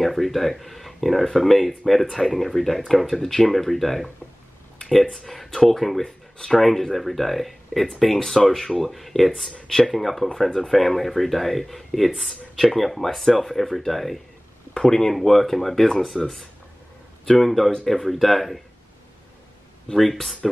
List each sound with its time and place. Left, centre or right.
0.0 s speech: centre
5.1 s speech: centre
6.0 s speech: centre
6.6 s speech: centre
9.5 s speech: centre
19.9 s speech: centre